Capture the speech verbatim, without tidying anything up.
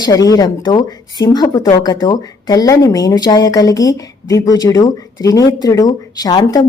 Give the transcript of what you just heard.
శరీరంతో, సింహపు తోకతో, తెల్లని మేనుఛాయ కలిగి, ద్విభుజుడు, త్రినేత్రుడు, శాంత.